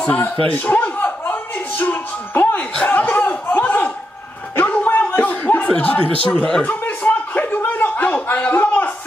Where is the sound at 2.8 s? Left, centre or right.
Left.